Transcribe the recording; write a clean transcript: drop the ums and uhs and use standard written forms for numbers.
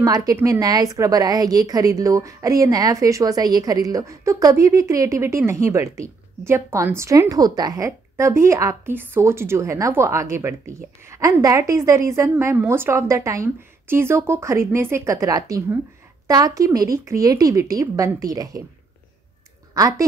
Market में नया scrubber आया है ये खरीद लो, अरे ये नया फेस वॉश है ये खरीद लो, तो कभी भी क्रिएटिविटी नहीं बढ़ती। जब कांस्टेंट होता है तभी आपकी सोच जो है ना वो आगे बढ़ती है। And that is the reason मैं most of the time चीज़ों को खरीदने से कतराती हूँ ताकि मेरी क्रिएटिविटी बनती रहे। आते।